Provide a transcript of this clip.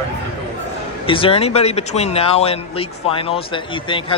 Is there anybody between now and league finals that you think has